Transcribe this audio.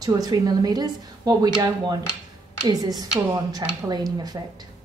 2 or 3 millimeters. What we don't want is this full-on trampolining effect.